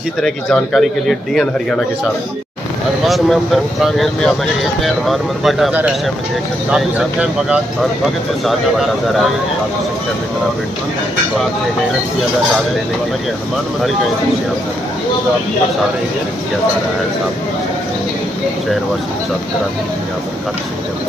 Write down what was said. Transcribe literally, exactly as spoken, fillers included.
इसी तरह की जानकारी के लिए डी एन हरियाणा के साथ हनुमान मंदिर प्रांगण में आप देख सकते हैं, हनुमान मंदिर बांटा जा रहा है। में देख सकते हैं काफी संख्या में भगत भगत प्रसाद बांटा जा रहा है। काफी संख्या में ग्रामीण पहुंचे हैं प्रसाद लेने के लिए। हनुमान मंदिर का यहाँ पर प्रसाद वितरित किया जा रहा है। साथ देख सकते हैं शहरवासी के साथ ग्रामीण भी यहाँ पर काफी संख्या में।